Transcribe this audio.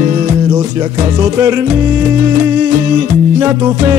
Pero si acaso termina tu fe.